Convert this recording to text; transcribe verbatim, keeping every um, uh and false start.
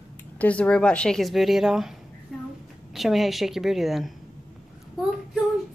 Does the robot shake his booty at all? No. Show me how you shake your booty then. Well, don't.